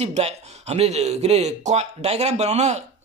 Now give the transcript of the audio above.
हामीले के अरे डायग्राम बनाउन।